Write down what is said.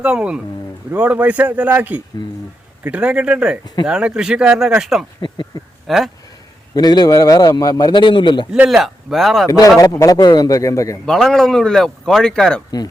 പോകുന്നു. ഒരുപാട് പൈസ ചെലവാക്കി. കിട്ടണേ കിട്ടട്ടെ, ഇതാണ് കൃഷിക്കാരന്റെ കഷ്ടം. പിന്നെ ഇതില് വേറെ മരുന്നടിയൊന്നും ഇല്ലല്ലോ? ഇല്ലല്ല, വേറെ വളപ്രയോഗം എന്തൊക്കെയാണ്? വളങ്ങളൊന്നും ഇല്ല. കോഴിക്കാരം.